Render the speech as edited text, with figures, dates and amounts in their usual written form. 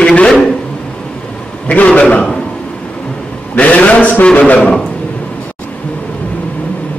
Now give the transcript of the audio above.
எங்க வந்துடலாம்? நேரா ஸ்கூல் வந்துடலாம்.